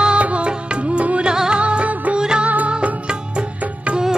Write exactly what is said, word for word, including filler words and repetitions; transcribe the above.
वो भूरा भूरा।